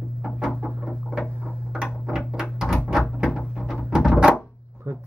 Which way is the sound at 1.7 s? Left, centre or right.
Centre.